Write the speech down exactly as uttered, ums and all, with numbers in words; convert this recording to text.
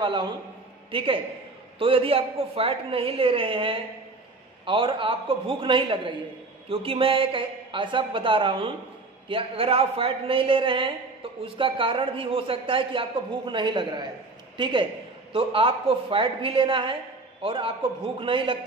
वाला हूँ, ठीक है। तो यदि आपको फैट नहीं ले रहे हैं और आपको भूख नहीं लग रही है, क्योंकि मैं एक ऐसा बता रहा हूँ कि अगर आप फैट नहीं ले रहे हैं तो उसका कारण भी हो सकता है कि आपको भूख नहीं लग रहा है, ठीक है। तो आपको फैट भी लेना है और आपको भूख नहीं लगती।